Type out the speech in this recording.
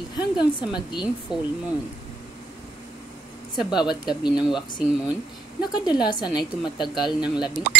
Hanggang sa maging full moon. Sa bawat gabi ng waxing moon, na kadalasan ay tumatagal ng 14